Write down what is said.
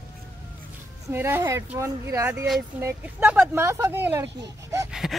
मेरा हेडफोन गिरा दिया इसने, कितना बदमाश हो गई ये लड़की।